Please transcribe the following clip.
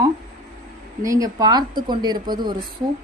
நீங்கள் பார்த்து கொண்டிருப்பது ஒரு.